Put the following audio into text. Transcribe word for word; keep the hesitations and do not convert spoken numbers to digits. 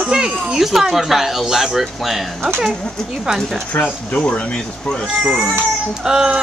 Okay, you find This was part of my traps. elaborate plan. Okay, you find traps. It's a trap door. I mean, it's probably a storeroom. Uh.